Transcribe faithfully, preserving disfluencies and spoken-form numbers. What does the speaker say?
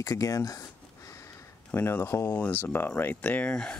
Again, we know the hole is about right there.